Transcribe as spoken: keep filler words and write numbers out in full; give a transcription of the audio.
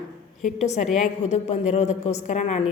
ಹಿಟ್ಟು ಸರಿಯಾಗಿ ಹುದುಗಿ ಬಂದಿರೋದಕ್ಕೋಸ್ಕರ ನಾನು.